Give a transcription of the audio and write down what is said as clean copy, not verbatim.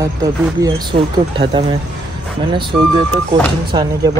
तो अभी भी यार सो के उठा था मैं सो गया था कोचिंग से आने के बाद।